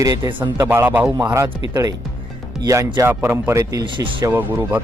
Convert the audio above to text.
येथे संत बाळाभाऊ महाराज पितळे यांच्या परंपरेतील शिष्य व गुरुभक्त.